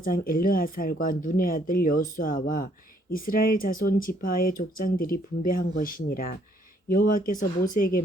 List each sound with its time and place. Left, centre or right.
0.0 s speech: left